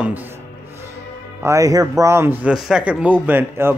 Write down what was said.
I hear Brahms, the second movement of